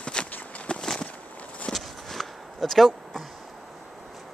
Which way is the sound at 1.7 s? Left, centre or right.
Centre.